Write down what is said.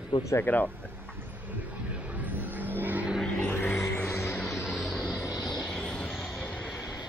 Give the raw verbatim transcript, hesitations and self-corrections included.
Go check it out.